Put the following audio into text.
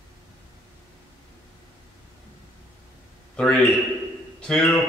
3, 2.